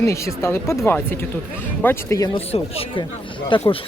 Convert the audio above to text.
Нижчі стали по 20 отут. Бачите, є носочки. Також.